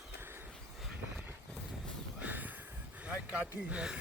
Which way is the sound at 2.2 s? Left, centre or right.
Right.